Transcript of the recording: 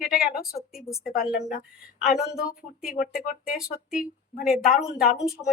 কেটে গেল সত্যি বুঝতে পারলাম না। আনন্দ ফুর্তি করতে করতে সত্যি মানে দারুণ দারুণ সময়।